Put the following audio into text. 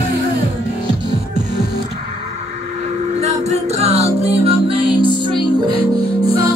Når bedraget bliver mainstream. For